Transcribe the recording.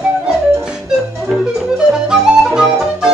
(no speech)